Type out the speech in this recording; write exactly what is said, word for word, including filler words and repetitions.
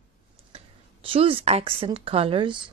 Choose accent colors.